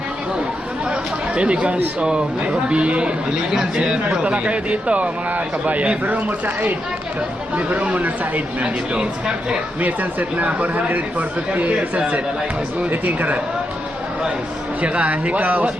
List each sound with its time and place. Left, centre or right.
0.9 s speech: right
3.5 s speech: centre; by 8.3 s right
8.6 s speech: centre
9.8 s speech: right
14.8 s speech: right